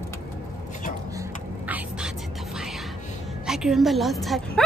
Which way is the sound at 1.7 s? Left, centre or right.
Centre.